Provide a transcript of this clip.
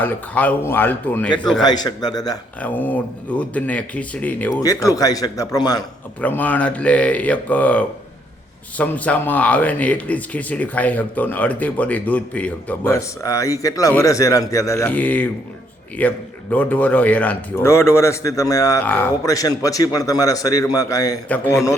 ખાવું હાલતું નહીં. કેટલું ખાઈ શકતા દાદા? હું દૂધ ને ખીચડી ને એવું જ. કેટલું ખાઈ શકતા પ્રમાણ? પ્રમાણ એટલે એક સમસામાં આવે ને એટલી જ ખીચડી ખાઈ શકતો ને અડધી પરી દૂધ પી શકતો, બસ. બસ. આ ઈ કેટલા વર્ષ હેરાન થયા દાદા? એ એક દોઢ વર્ષ હેરાન થયો. દોઢ વર્ષથી તમે આ ઓપરેશન પછી પણ તમારા શરીરમાં કાંઈ તકલીફ.